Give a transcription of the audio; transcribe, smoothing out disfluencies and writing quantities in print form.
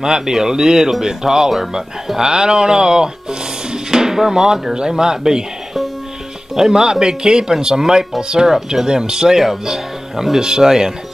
Might be a little bit taller, but I don't know. These Vermonters, they might be keeping some maple syrup to themselves. I'm just saying.